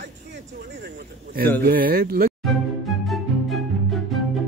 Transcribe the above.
And then look.